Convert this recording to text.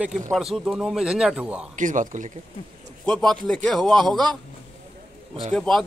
लेकिन परसों दोनों में झंझट हुआ। किस बात को लेके? कोई बात लेके हुआ होगा। उसके बाद।